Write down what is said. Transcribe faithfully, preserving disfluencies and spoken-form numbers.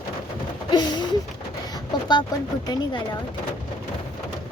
पप्पा, आपण कुठं निघालो आहोत?